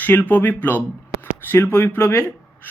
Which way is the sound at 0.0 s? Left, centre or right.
Left.